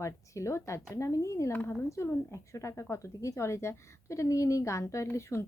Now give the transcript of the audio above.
ছিল, তার জন্য আমি নিয়ে নিলাম। ভাবলাম চলুন 100 টাকা কত দিকেই চলে যায়, তো এটা নিয়ে নিই, গান তো অ্যাটলিস্ট শুনতে।